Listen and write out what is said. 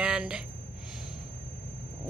And